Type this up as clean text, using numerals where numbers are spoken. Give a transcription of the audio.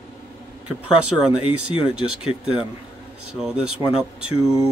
Compressor on the AC unit just kicked in. So this went up to